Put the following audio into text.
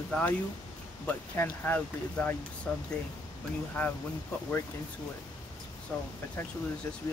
Value, but can have great value someday when you put work into it. So potential is just really.